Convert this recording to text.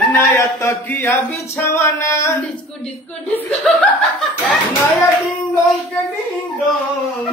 नया तकिया बिछवाना, disco disco disco. नया डिंग डोंग के डिंग डोंग।